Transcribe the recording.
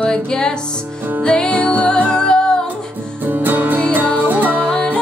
I guess they were wrong, but we are one.